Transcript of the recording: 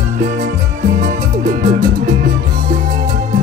(no speech)